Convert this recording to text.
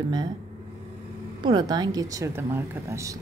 Buradan geçirdim arkadaşlar.